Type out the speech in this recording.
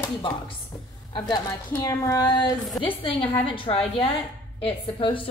Box. I've got my cameras. This thing I haven't tried yet. It's supposed to